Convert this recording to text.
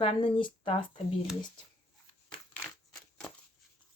Впевненість та стабільність.